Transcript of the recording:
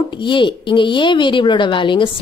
ஏ, இங்க ஏ வேரியபிளோட வேல்யூ இங்க.